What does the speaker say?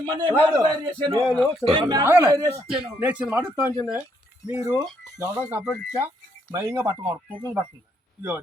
నేను చిన్న మాట ఇస్తాను చిన్న, మీరు ఎవరో కంప్లైంట్ ఇచ్చా భయంగా పట్టకూడదు, కుక్కలు పట్టండి. ఇయ్యో.